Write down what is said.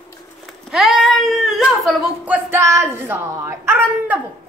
Hello, fellow book questers, I Aaron the Book.